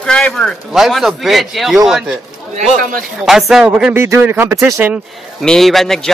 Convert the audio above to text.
Life's a bitch. Deal with it. Also, we're gonna be doing a competition. Me, Redneck Joe.